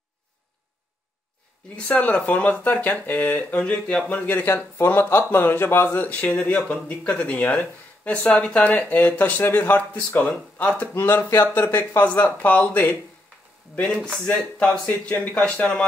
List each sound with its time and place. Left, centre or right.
1.9 s speech: centre
4.5 s speech: left
11.0 s speech: left
14.2 s speech: centre